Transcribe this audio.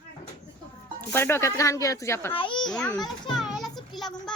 परत डोक्यात घाण गेलं तुझ्या पण. आई, आम्हाला शाळेला सुट्टी लागून.